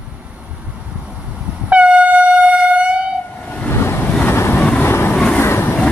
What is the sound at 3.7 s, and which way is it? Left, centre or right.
Waves, left.